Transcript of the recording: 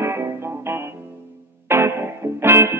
(no speech)